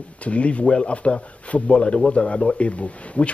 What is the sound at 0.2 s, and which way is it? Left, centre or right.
Speech, left.